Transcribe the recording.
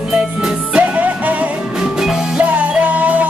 Makes me say, let